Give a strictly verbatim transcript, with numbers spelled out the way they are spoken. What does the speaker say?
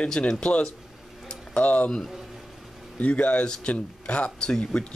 And plus, um, you guys can hop to with.